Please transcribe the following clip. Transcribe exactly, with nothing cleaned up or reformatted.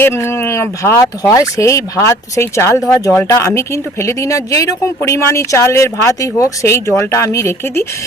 ভাত হয় সেই ভাত, সেই চাল ধোয়া জলটা আমি কিন্তু ফেলে দিই না। যেই রকম পরিমাণই চালের ভাতই হোক, সেই জলটা আমি রেখে দিই।